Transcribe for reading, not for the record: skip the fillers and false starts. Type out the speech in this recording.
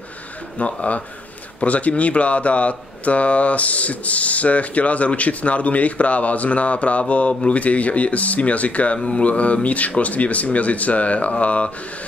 No a prozatímní vláda ta sice chtěla zaručit národům jejich práva, znamená právo mluvit svým jazykem, mít školství ve svém jazyce a